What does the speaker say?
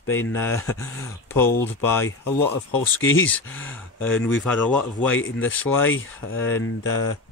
Been pulled by a lot of huskies, and we've had a lot of weight in the sleigh, and